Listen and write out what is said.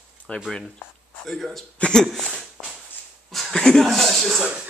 Hi, Brandon. Hey guys. It's just like.